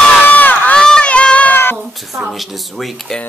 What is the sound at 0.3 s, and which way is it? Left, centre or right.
Crowd, left.